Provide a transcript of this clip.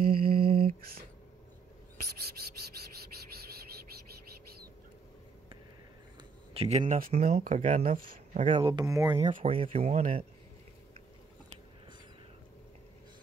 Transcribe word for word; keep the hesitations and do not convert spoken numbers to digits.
Psst, psst, psst, psst, psst, psst, psst, psst, psst. Did you get enough milk? I got enough. I got a little bit more here for you if you want it.